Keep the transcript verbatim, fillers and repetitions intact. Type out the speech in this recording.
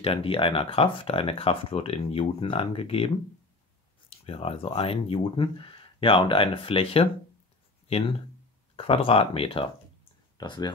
Dann die einer Kraft. Eine Kraft wird in Newton angegeben. Wäre also ein Newton. Ja, und eine Fläche in Quadratmeter. Das wäre